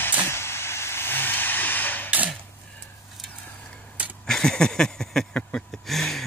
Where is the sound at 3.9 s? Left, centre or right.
Right.